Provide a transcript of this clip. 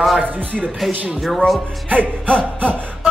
Guys, did you see the patient Euro? Hey, huh, huh.